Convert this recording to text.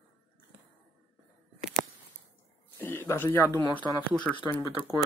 И даже я думал, что она слушает что-нибудь такое.